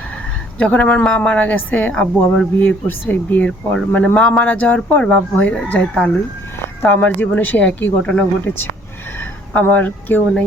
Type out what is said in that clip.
যখন আমার মা মারা গেছে, আব্বু আবার বিয়ে করছে। বিয়ের পর মানে মা মারা যাওয়ার পর বাপ হয়ে যায় তালুই। তো আমার জীবনে সে একই ঘটনা ঘটেছে, আমার কেউ নাই।